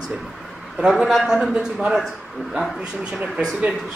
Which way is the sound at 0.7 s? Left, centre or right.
Centre.